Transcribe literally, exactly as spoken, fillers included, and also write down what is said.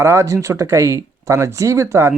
ఆరాధించుటకై తన జీవితాన్ని.